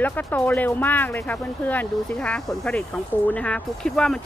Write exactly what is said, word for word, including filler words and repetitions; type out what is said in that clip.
แล้วก็โตเร็วมากเลยค่ะเพื่อนๆดูสิคะผลผลิตของปูนะคะปูคิดว่ามัน